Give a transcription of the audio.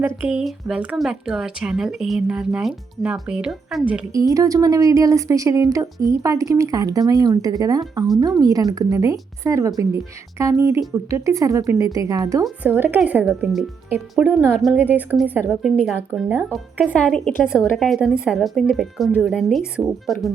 అందరికీ welcome back to our channel ANR9. నా పేరు అంజలి. ఈరోజు మన వీడియోలో స్పెషల్ ఏంటో ఈ పాటికి మీకు అర్థమయ్యే ఉంటుంది కదా. అవును, మీరు అనుకున్నదే సర్వపిండి. కానీ ఇది ఉట్టుట్టి సర్వపిండి అయితే కాదు, సోరకాయ సర్వపిండి. ఎప్పుడూ నార్మల్గా చేసుకునే సర్వపిండి కాకుండా ఒక్కసారి ఇట్లా సోరకాయతోని సర్వపిండి పెట్టుకొని చూడండి, సూపర్గా.